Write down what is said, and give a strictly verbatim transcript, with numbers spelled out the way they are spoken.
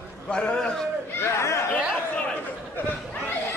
Right on. Yeah. Yeah.